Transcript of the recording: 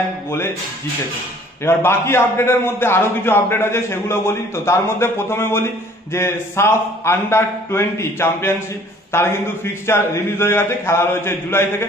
গোলে জিতেছে। এবার বাকি আপডেটের মধ্যে আরো কিছু আপডেট আছে, সেগুলো বলি। তো তার মধ্যে প্রথমে বলি যে সাফ আন্ডার 20 চ্যাম্পিয়নশিপ, তার কিন্তু ফিক্সচার রিলিজ হয়ে গেছে, খেলা রয়েছে জুলাই থেকে।